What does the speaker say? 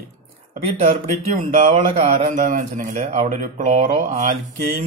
അപ്പൊ ഈ ടർബിഡിറ്റി ഉണ്ടാവാനുള്ള കാരണം എന്താണെന്ന് വെച്ചിട്ടുണ്ടെങ്കിൽ അവിടെ ഒരു ക്ലോറോ ആൽക്കെയിൻ.